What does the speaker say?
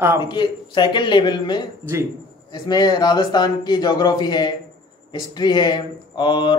देखिए, second level में जी इसमें राजस्थान की ज्योग्राफी है, हिस्ट्री है और।